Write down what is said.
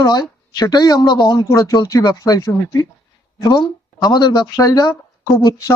হয়, সেটাই আমরা বহন করে চলছি ব্যবসায়ী সমিতি, এবং আমাদের ব্যবসায়ীরা খুব উৎসাহ।